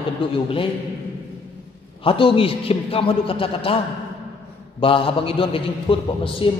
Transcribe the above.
Kynduh ïa U Blei? Hato ngi khim kam haduh katta katta ba haba ngi don ka jingthut hapoh mynsiem?